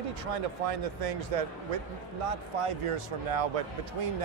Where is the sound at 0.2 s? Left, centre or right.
Right.